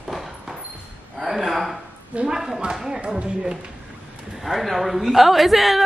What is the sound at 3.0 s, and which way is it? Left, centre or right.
Speech, right.